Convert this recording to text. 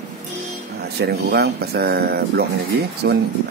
Share dengan korang pasal blok ni lagi. So.